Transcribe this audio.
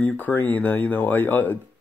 Ukraine. You know, I